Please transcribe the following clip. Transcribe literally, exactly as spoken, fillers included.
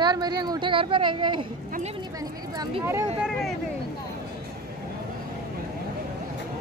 यार मेरी अंगूठे घर पर रह गए। हमने भी नहीं पहनी, मेरी हम भी। अरे उतर गए थे।